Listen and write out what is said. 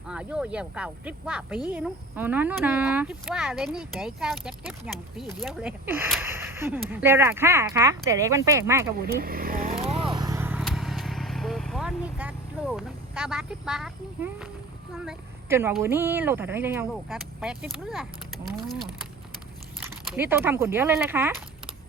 โยเยี่ยวเก่าสิบว่าปีนู้ อ๋อนั่นนู่นนะ สิบว่าเลยนี่ใจเก้า70อย่างปีเดียวเลย แล้วราคาคะแต่เล็กมันแปลกมากกับบูนี่ โอ้ เบอร์ก้อนนี่กัดโลนึง9 บาท 10 บาทนี่ นั่นเลย จนว่าบูนี่โลเท่าไรแล้ว โลกัด80เรือ อ๋อ นี่โตทำคนเดียวเลยเลยคะ